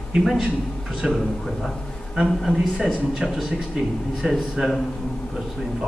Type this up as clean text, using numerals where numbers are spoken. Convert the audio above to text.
He mentioned Priscilla and Aquila, and he says in chapter 16, he says, verse 3 and 5,